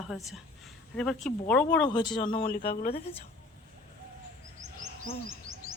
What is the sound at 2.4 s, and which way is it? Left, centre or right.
Speech, left.